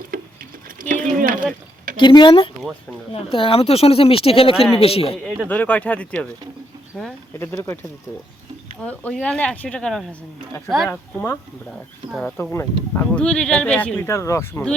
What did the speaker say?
কৃমি হয় না? তা আমি তো শুনেছি মিষ্টি খেলে কৃমি বেশি হয়। এটা ধরে কয়টা দিতে হবে? হ্যাঁ। এটা ধরে কয়টা দিতে হবে? ওইখানে 100 টাকা রস আছে। 100 টাকা কুমা 100 টাকা তো নাই। 2 লিটার বেশি। 1 লিটার রস মনে।